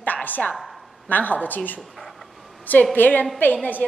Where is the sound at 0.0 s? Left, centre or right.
Left.